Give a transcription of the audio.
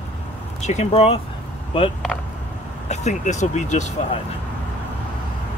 Chicken broth, but I think this will be just fine.